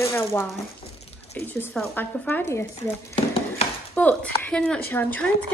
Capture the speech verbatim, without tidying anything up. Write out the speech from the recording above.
I don't know why. It just felt like a Friday yesterday. But in a nutshell, I'm trying to get